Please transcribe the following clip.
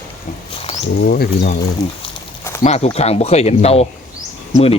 โอ้ย พี่น้องเอ้ย มาทุกครั้งบ่เคยเห็นเต่า มื้อนี้